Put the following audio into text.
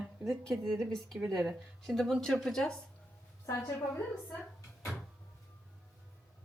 Bir de kedileri bisküvileri. Şimdi bunu çırpacağız. Sen çırpabilir misin?